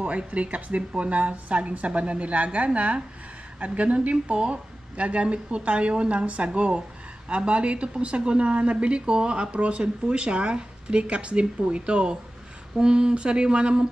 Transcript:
Ay 3 cups din po na saging saba na nilaga na. At ganun din po, gagamit po tayo ng sago. Bali ito pong sago na nabili ko, frozen po siya, 3 cups din po ito. Kung sariwa naman